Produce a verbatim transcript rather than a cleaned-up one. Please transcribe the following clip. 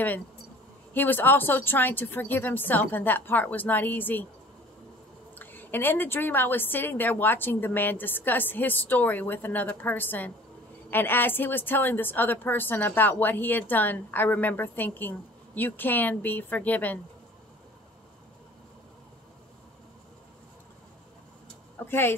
He was also trying to forgive himself, and that part was not easy. And in the dream, I was sitting there watching the man discuss his story with another person. And as he was telling this other person about what he had done, I remember thinking, you can be forgiven. Okay,